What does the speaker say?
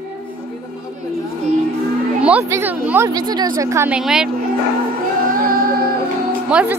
More visitors are coming, right? More visitors.